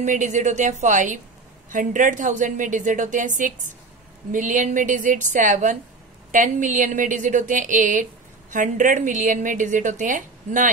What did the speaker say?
में डिजिट होते हैं 5, 100,000 में डिजिट होते हैं 6, मिलियन में डिजिट 7, 10 मिलियन में डिजिट होते हैं 8, 100 मिलियन में डिजिट होते हैं 9।